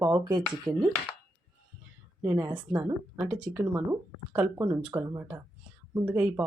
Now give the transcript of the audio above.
పావు కేజీ చికెన్ని నేను వేస్తున్నాను. అంటే చికెన్ మనం కలుపుకొని ఉంచుకోవాలన్నమాట. ముందుగా ఈ పావు.